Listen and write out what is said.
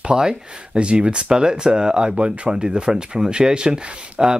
Pi, as you would spell it. I won't try and do the French pronunciation.